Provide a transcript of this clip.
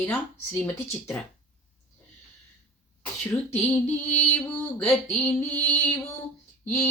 శ్రీమతి చిత్ర. శృతి నీవు గతి నీవు.